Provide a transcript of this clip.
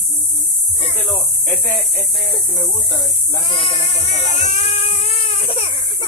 Este me gusta, ve. Lástima que no es contra el agua.